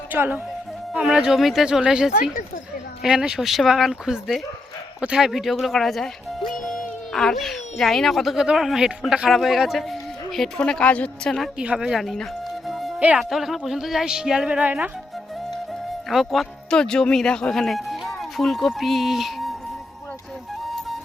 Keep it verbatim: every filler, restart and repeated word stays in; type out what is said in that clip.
চলো, আমরা জমিতে চলে এসেছি এখানে সর্ষে বাগান খুঁজতে, কোথায় ভিডিওগুলো করা যায়। আর জানি না কত কত, আমার হেডফোনটা খারাপ হয়ে গেছে, হেডফোনে কাজ হচ্ছে না, কি হবে জানি না। এই রাত্রেবেলা এখানে পর্যন্ত যায় শিয়াল বেরোয় না। দেখো কত জমি, দেখো এখানে ফুলকপি।